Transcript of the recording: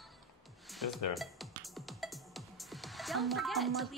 Is there? Don't forget to